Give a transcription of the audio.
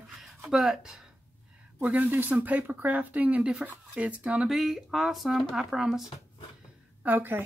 But we're going to do some paper crafting and different. It's going to be awesome, I promise. Okay.